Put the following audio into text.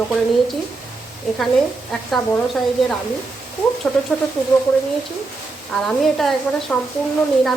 করে নিয়েছি। এখানে একটা বড় সাইজের আলু খুব ছোট ছোট টুকরো করে নিয়েছি। আর আমি এটা একবারে সম্পূর্ণ নিরামিষ।